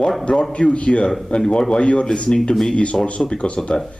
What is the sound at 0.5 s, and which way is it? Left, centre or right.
A man's voice, left.